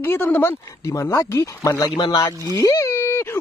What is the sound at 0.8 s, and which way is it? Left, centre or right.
Speech, left.